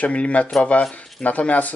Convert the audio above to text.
mm, natomiast